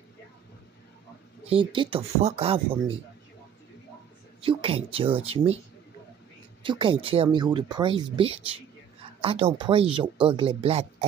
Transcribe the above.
Hey, get the fuck off of me. You can't judge me. You can't tell me who to praise, bitch. I don't praise your ugly black ass.